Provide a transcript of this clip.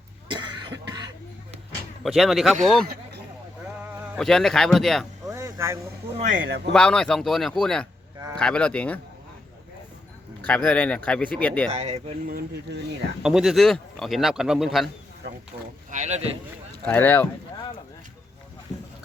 พ่อเชียนสวัสดีครับผม พ่อเชียนได้ขายไปแล้วเตี้ย โอ้ย ขายคู่น้อยแหละ ผู้บ่าวน้อยสองตัวเนี่ย คู่เนี่ย ขายไปแล้วเตี้ย ขายไปเท่าไหร่เนี่ย ขายไป 11 เดียว ขายให้เพิ่นหมื่นซื่อๆ นี่แหละ เอาหมื่นซื่อๆ เอาเห็นนับกันว่าหมื่นพัน สองตัว ขายแล้วดิ ขายแล้ว